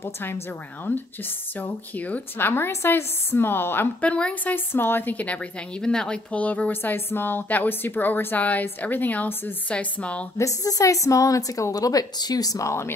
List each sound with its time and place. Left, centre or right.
1.6 s a woman's voice: centre
4.0 s a woman's voice: centre
4.7 s a woman's voice: left
10.3 s a woman's voice: left